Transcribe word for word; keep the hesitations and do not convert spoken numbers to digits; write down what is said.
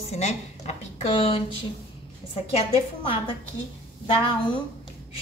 Né? A picante. Essa aqui é a defumada que dá um